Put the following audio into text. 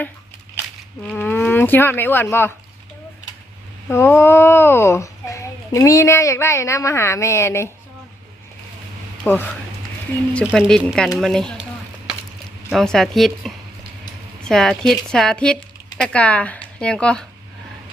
คิดฮอดไม่อ้วนบ่ โอ้ นี่มีแน่อยากได้นะมาหาแม่นี่ โอ้ สุพรรณดินกันมานี่ น้องสาธิต สาธิตสาธิตตะกายังก็